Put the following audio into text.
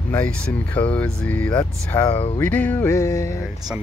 Nice and cozy. That's how we do it. All right,